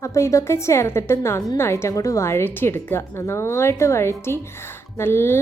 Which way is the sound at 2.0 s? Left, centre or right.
Left.